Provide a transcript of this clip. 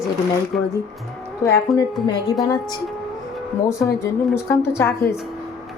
একটু ম্যাগি করে দিই। তো এখন একটু ম্যাগি বানাচ্ছি মৌসুমের জন্য। মুস্কান তো চা খেয়েছে।